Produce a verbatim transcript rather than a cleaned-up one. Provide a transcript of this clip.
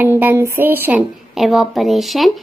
Condensation, evaporation.